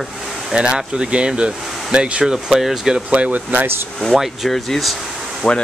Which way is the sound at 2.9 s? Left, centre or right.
Right.